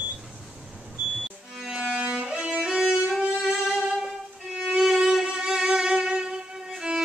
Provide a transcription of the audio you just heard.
(no speech)